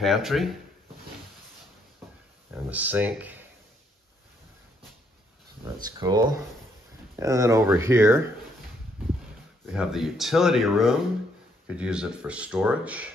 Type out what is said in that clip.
Pantry and the sink. So that's cool. And then over here, we have the utility room. Could use it for storage.